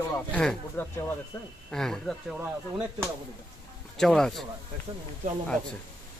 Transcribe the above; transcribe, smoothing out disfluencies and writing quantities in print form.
হ্যাঁ। বডিটা চওড়া দেখছেন? হ্যাঁ। বডিটা চওড়া আছে, অনেক চওড়া বডিটা। চওড়া আছে। দেখছেন, উঁচা লম্বা। আচ্ছা।